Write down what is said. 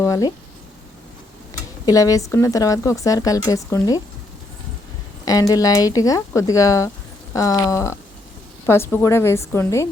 ఇలా వేసుకున్న తర్వాత ఒకసారి కలిపేసుకోండి. అండ్ లైట్గా కొద్దిగా పసుపు కూడా వేసుకోండి.